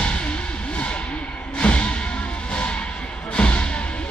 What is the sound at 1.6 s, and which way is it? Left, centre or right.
Music, left.